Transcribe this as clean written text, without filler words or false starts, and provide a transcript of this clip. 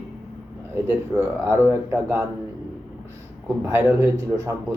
এদের আরও একটা গান খুব ভাইরাল হয়েছিল সাম্প্রতিক।